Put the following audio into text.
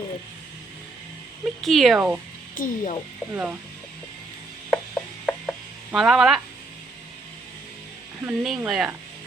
ไม่เกี่ยว เกี่ยว เหรอ มาละมาละ มันนิ่งเลยอะ